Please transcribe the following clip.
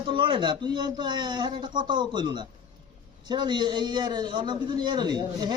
তো লড়ে না, তুই তো হ্যাঁ একটা কথাও কইল না। সেটা এই ওর নাম কি জানি, এর আলী।